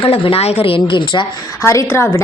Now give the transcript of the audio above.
மங்கள விநாயகர் என்கின்ற ஹரித்ரா.